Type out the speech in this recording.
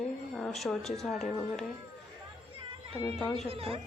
शोचे झाडे वगैरे तुम्ही पाहू शकता.